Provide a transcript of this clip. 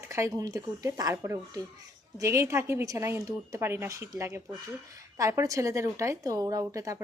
খাই ঘুম থেকে উঠে, তারপরে উঠি। জেগেই থাকি বিছানায়, কিন্তু উঠতে পারি না, শীত লাগে প্রচুর। তারপরে ছেলেদের উঠাই, তো ওরা উঠে তারপরে।